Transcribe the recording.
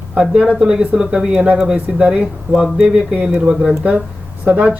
ಅಜ್ಞಾನ ತೊಲಗಿಸಲು ಕವಿ ಏನಾಗ ಬಯಸಿದ್ದಾರೆ? ವಾಗ್ದೇವಿಯ ಕೈಯಲ್ಲಿರುವ ಗ್ರಂಥ. ಸದಾ.